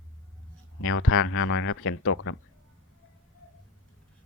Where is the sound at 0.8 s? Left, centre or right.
Left.